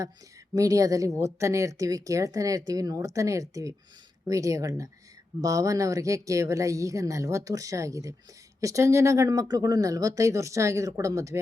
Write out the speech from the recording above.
ಮೀಡಿಯಾದಲ್ಲಿ ಓದ್ತಾನೆ ಇರ್ತೀವಿ, ಕೇಳ್ತಾನೆ ಇರ್ತೀವಿ, ನೋಡ್ತಾನೆ ಇರ್ತೀವಿ ವೀಡಿಯೋಗಳನ್ನ. ಭಾವನವ್ರಿಗೆ ಕೇವಲ ಈಗ 40 ವರ್ಷ ಆಗಿದೆ. ಎಷ್ಟೊಂದು ಜನ ಗಂಡು ಮಕ್ಳುಗಳು 45 ವರ್ಷ ಆಗಿದ್ರು ಕೂಡ ಮದುವೆ.